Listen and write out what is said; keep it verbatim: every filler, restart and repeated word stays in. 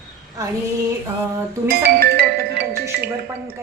आणि अ, तुम्ही सांगितलं होतं की त्यांची शुगर पण.